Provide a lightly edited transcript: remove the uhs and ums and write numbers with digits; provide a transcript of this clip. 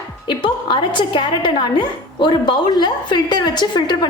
இப்போ அரைச்ச கேரட்டை நான் ஒரு பவுலில் ஃபில்டர் வச்சு ஃபில்டர்.